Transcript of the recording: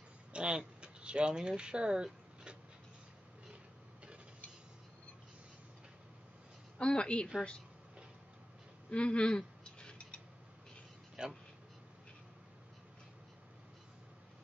Alright, show me your shirt. I'm gonna eat first. Mm-hmm. Yep.